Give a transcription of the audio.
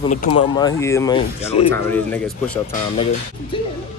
Gonna come out my head, man. Y'all know what time it is, nigga. It's push-up time, nigga.